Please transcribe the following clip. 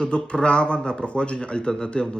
Щодо права на проходження альтернативного.